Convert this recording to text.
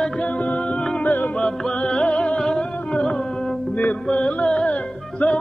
Nirmala.